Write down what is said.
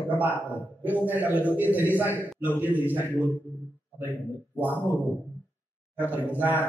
Các bạn rồi. Hôm nay là lần đầu tiên thầy đi dạy, lần đầu tiên thầy đi dạy luôn. Thầy cảm thấy quá hồi hộp. Theo thầy có ra.